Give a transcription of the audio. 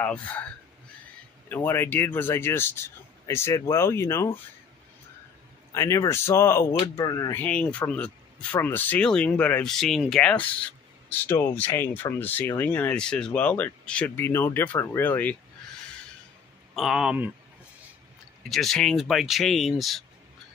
And what I did was I said, well, you know, I never saw a wood burner hang from the ceiling, but I've seen gas stoves hang from the ceiling. And I says, well, there should be no different, really. It just hangs by chains.